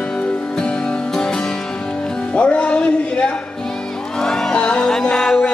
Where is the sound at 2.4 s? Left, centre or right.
Centre.